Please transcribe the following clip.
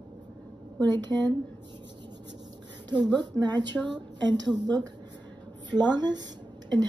what I can to look natural and to look flawless and